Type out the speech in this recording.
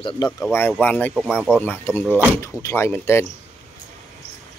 ទៅដឹកអវ៉ៃវ៉ាន់ហើយពុកម៉ែបងប្អូនបាទតម្លៃធូរថ្លៃមែនទែន។